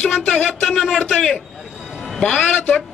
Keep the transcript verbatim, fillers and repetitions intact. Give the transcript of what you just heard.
ಹೊತ್ತನ್ನ ನೋಡ್ತೇವೆ. ಬಹಳ ದೊಡ್ಡ.